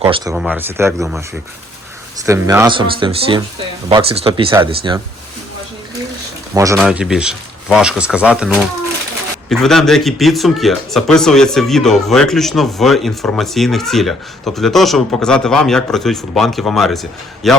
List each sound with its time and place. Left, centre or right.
0.0 s speech: centre
0.3 s a man's voice: centre
2.2 s speech: centre
6.5 s a man's voice: centre